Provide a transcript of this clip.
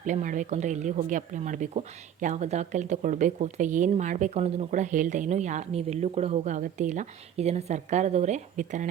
Apply ಮಾಡಬೇಕು ಅಂದರೆ ಎಲ್ಲಿ ಹೋಗಿ ಅಪ್ಲೈ ಮಾಡಬೇಕು, ಯಾವ ದಾಖಲೆ ಕೊಡಬೇಕು ಅಥವಾ ಏನು ಮಾಡಬೇಕು ಅನ್ನೋದನ್ನು ಕೂಡ ಹೇಳ್ದೆ. ಇನ್ನು ನೀವೆಲ್ಲೂ ಕೂಡ ಹೋಗೋ ಅಗತ್ಯ ಇಲ್ಲ. ಇದನ್ನು ಸರ್ಕಾರದವರೇ ವಿತರಣೆ.